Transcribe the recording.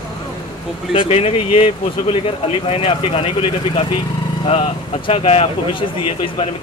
Hopefully तो कहीं ना कहीं ये पोस्टर को लेकर अली भाई ने आपके गाने को लेकर भी काफ़ी अच्छा गाया, आपको विशेष दी है, तो इस बारे में।